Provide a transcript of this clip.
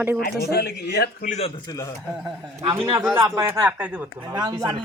মাটি করতেছে। আমি না দিলে আব্বা একা আটকাইতে পারতো না। পিছনে।